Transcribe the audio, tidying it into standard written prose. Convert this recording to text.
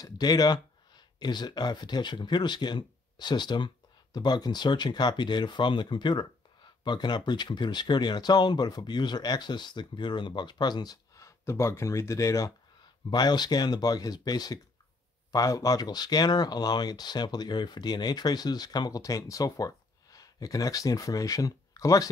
Data is, if attached to a computer system, the bug can search and copy data from the computer. Bug cannot breach computer security on its own, but if a user accesses the computer in the bug's presence, the bug can read the data. Bioscan, the bug has basic biological scanner, allowing it to sample the area for DNA traces, chemical taint, and so forth. It collects the information.